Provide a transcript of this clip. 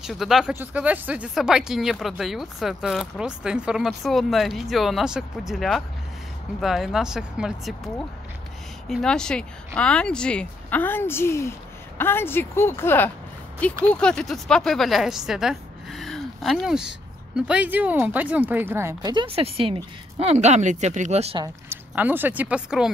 Чудо. Да, хочу сказать, что эти собаки не продаются. Это просто информационное видео о наших пуделях. Да, и наших мальтипу. И нашей Анджи. Анджи! Анджи, кукла! Ты кукла, ты тут с папой валяешься, да? Анюш, ну пойдем, пойдем поиграем. Пойдем со всеми. Вон Гамлет тебя приглашает. Ануша типа скромная.